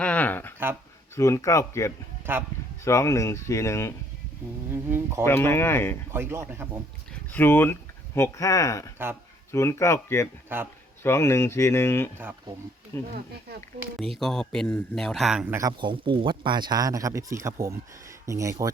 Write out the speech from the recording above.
5 ครับ 097 ครับ 2141 ขอ จำง่าย ขออีกรอบนะครับผม 065 ครับ 097 ครับ 2141 ครับผม นี่ก็เป็นแนวทางนะครับของปู่วัดป่าช้านะครับ FC ครับผมยังไงก็